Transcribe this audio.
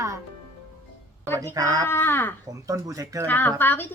สวัสดีครับ ผมต้นบูไทเกอร์นะ ค่ะ ครับ ฟ้าวิ